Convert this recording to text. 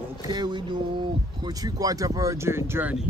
Okay, we do three-quarter of our journey.